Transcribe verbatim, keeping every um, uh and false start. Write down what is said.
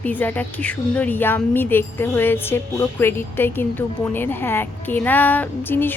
পিৎজাটা কি সুন্দর ইয়াম্মি দেখতে হয়েছে, পুরো ক্রেডিটটাই কিন্তু বোনের। হ্যাঁ, কেনা জিনিস।